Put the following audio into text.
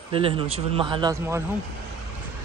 للهنود. شوف المحلات مالهم.